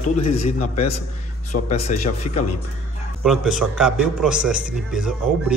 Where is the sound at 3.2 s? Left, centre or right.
Centre.